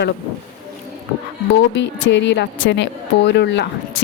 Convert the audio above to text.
ബോബി ചേരിയിലച്ചനെ പോലുള്ള.